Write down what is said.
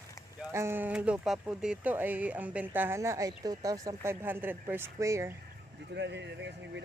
Ang lupa po dito ay ang bentahan na ay 2,500 per square. Dito na nilagay sa.